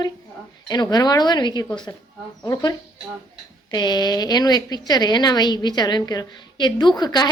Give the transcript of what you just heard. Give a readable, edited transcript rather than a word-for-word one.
એનો ઘરવાળો હોય ને વિકી કૌશલ, ઓળખો? તે એનું એક પિક્ચર, એનામાં એ બિચારો એમ કે એ દુઃખ.